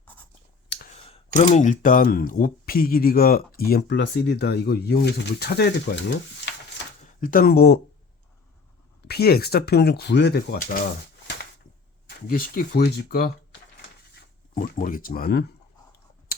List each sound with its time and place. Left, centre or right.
0.7 s clicking: left
1.5 s speech: left
9.0 s speech: left
12.0 s speech: left
14.5 s speech: left